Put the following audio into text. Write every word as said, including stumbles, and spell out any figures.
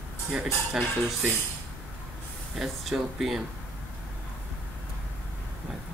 Yeah, it's time for the same. It's twelve P M.